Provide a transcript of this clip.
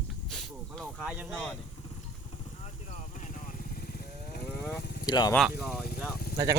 โอ้ มาหลอกขายยังนอนนี่ เอาจิหล่อมาให้นอน เออ จิหล่อบ่ จิหล่ออีกแล้ว ได้จัก